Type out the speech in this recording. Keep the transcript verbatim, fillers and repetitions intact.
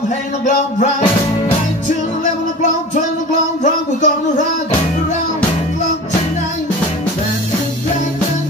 Eight o'clock, rock. Nine, ten, eleven o'clock, twelve o'clock, rock. We're gonna rock around the clock tonight. That's the